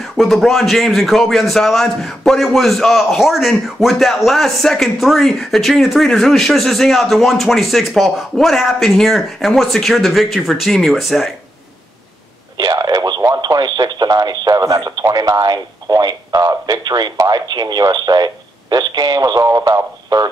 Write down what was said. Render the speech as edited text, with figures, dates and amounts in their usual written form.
With LeBron James and Kobe on the sidelines, but it was Harden with that last second three, a chain of three, to really shush this thing out to 126, Paul. What happened here and what secured the victory for Team USA? Yeah, it was 126-97. That's a 29-point victory by Team USA. This game was all about the third